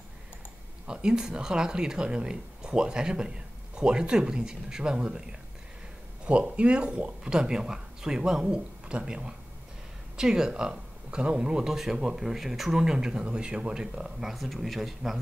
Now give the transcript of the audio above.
啊，因此呢，赫拉克利特认为火才是本源，火是最不定型的，是万物的本源。火，因为火不断变化，所以万物不断变化。这个可能我们如果都学过，比如这个初中政治，可能都会学过这个马克思主义哲学、马克。